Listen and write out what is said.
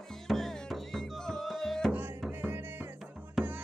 में टीको।